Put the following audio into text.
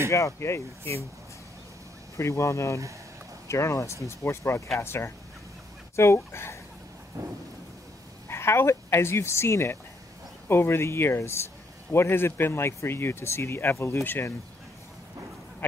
You go. Yeah, you became a pretty well-known journalist and sports broadcaster. So, how, as you've seen it over the years, what has it been like for you to see the evolution, I